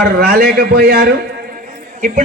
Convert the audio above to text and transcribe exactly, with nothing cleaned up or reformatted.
రాలేకపోయారు. ఇప్పుడు.